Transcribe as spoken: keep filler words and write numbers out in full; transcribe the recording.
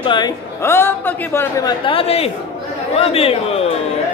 Vai. Opa, que bola bem matada, hein? Ô, amigo.